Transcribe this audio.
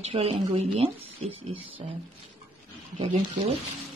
Natural ingredients. This is dragon fruit.